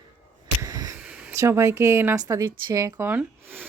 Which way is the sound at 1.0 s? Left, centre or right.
Centre.